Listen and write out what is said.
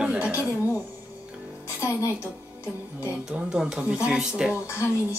いだけでも伝えないとって思って、もうどんどん飛び級して。ガラスを鏡に。